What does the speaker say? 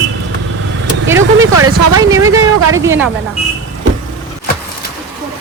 এরকমই করে, সবাই নেমে যায়, ও গাড়ি দিয়ে নামে না।